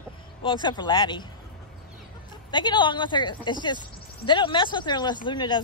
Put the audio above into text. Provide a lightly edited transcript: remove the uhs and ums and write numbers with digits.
Well, except for Laddie. They get along with her. It's just, they don't mess with her unless Luna does.